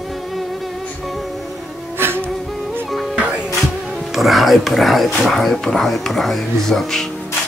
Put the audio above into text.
Porchaj, porchaj, porchaj, porchaj, porchaj, jak zawsze.